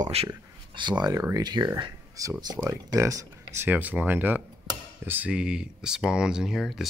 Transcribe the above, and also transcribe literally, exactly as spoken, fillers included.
Washer. Slide it right here. So it's like this. See how it's lined up? You'll see the small ones in here. This